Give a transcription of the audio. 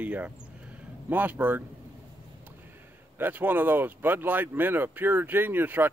The Mossberg, that's one of those Bud Light men of pure genius right